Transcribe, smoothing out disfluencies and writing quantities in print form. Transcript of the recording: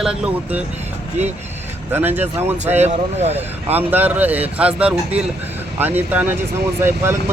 लागलं होतं की धनंजय सावंत साहेब आमदार, खासदार होतील आणि तानाजी सावंत साहेब पालकमंत्री.